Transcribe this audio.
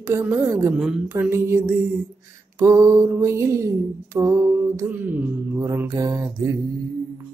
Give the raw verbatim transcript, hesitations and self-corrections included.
தீபமாக முன்பணியது போர்வையில் போதும் உறங்காது.